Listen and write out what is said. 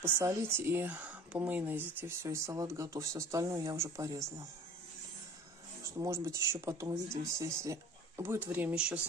Посолить и помайонезить, и все, и салат готов. Все остальное я уже порезала. Что, может быть, еще потом увидимся, если будет время, еще.